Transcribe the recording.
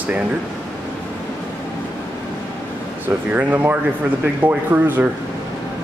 Standard. So if you're in the market for the big boy cruiser,